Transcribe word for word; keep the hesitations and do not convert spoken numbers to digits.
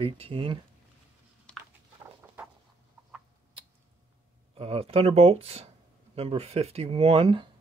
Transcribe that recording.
eighteen. Uh, Thunderbolts, number fifty-one.